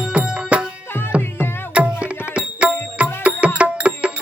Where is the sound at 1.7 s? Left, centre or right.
Centre.